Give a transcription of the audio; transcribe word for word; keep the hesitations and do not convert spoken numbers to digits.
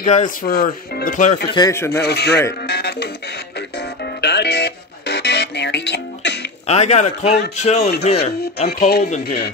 You guys for the clarification. That was great. I got a cold chill in here. I'm cold in here.